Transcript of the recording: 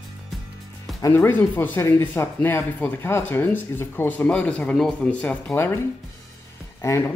And the reason for setting this up now before the car turns is, of course, the motors have a north and south polarity, and I'm